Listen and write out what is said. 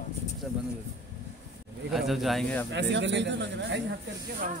सब बंद। आज जब जाएंगे आप। ऐसे गले लग रहा है।